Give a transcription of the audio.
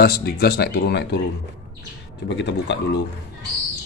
Digas naik turun naik turun. Coba kita buka dulu.